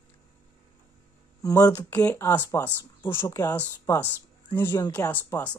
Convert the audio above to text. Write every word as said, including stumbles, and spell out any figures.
मर्द के आसपास, पुरुषों के आसपास, निजी अंग के आसपास।